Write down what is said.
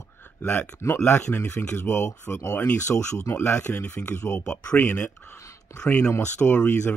Like, not liking anything as well, or any socials, not liking anything as well, but preying on my stories,